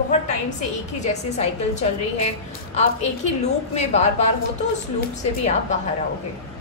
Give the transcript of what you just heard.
बहुत टाइम से एक ही जैसी साइकिल चल रही है, आप एक ही लूप में बार बार हो, तो उस लूप से भी आप बाहर आओगे।